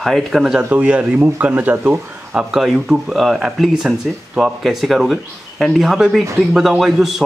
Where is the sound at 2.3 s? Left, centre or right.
Centre.